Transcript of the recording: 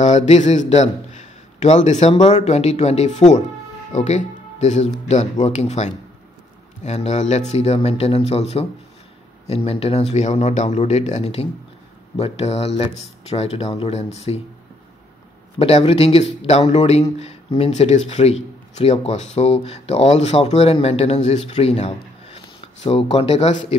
This is done 12 December 2024. Okay, this is done, working fine. And let's see the maintenance also. In maintenance we have not downloaded anything, but let's try to download and see. But everything is downloading means it is free, free of cost. So all the software and maintenance is free now. So contact us.